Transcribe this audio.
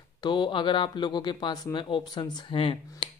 तो अगर आप लोगों के पास में ऑप्शंस हैं।